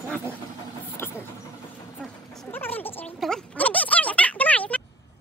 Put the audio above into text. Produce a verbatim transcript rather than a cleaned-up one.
Nasty. Disgusting. So, in the beach area. Stop, Damari. It's not.